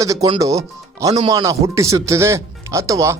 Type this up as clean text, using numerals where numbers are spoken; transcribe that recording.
ಕಳೆದುಕೊಂಡು ಅನುಮಾನ ಹುಟ್ಟಿಸುತ್ತಿದೆ ಅಥವಾ.